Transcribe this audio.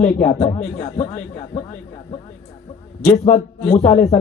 लेके आता है। जिस वक्त मूसा।